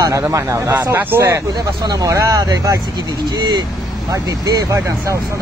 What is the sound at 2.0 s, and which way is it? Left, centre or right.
Speech, right.